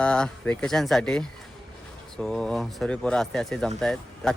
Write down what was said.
वेकेशनसाठी. So सर्व पोरं असते असे जमतायत.